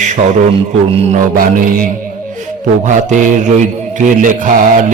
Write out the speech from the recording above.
স্মরণপূর্ণ বাণী, প্রভাতের রৌদ্রে লেখা।